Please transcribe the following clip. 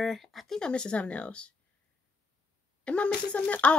I think I'm missing something else. Am I missing something else?